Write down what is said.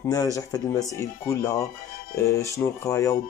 ناجح في هذه المسائل كلها، شنو القراية.